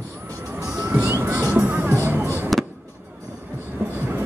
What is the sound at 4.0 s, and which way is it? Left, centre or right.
Train, right.